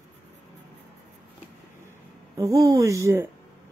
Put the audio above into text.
Rouge.